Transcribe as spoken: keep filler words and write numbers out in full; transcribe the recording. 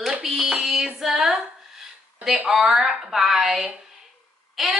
Lippies. They are by